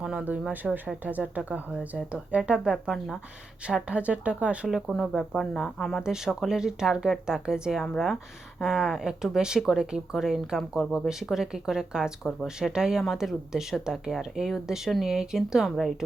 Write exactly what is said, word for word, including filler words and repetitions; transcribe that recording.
কখনো দুই মাসেও ষাট হাজার টাকা হয়ে যায়। তো এটা ব্যাপার না, ষাট হাজার টাকা আসলে কোনো ব্যাপার না। আমাদের সকলেরই টার্গেট থাকে যে আমরা একটু বেশি করে কী করে ইনকাম করব, বেশি করে কী করে কাজ করব, সেটাই আমাদের উদ্দেশ্য থাকে। আর এই উদ্দেশ্য নিয়েই কিন্তু আমরা ইউটিউব।